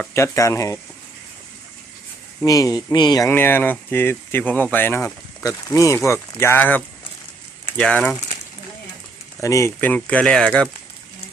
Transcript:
จัดการให้ มีอย่างแน่เนาะที่ผมเอาไปนะครับ ก็มีพวกยาครับ ยาเนาะ อันนี้เป็นเกลือแร่ครับ